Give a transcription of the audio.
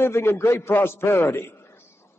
Living in great prosperity.